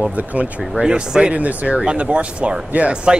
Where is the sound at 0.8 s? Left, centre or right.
Centre.